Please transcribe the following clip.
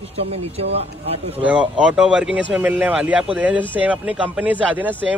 System में नीचे हुआ ऑटो तो देखो ऑटो वर्किंग इसमें मिलने वाली है आपको, देखें जैसे सेम अपनी कंपनी से आती है ना, सेम।